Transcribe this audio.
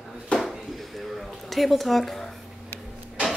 Table talk.